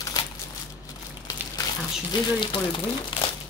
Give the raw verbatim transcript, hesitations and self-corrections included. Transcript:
Alors, je suis désolée pour le bruit.